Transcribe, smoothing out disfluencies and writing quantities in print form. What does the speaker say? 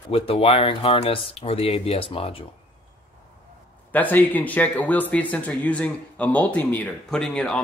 with the wiring harness or the ABS module. That's how you can check a wheel speed sensor using a multimeter, putting it on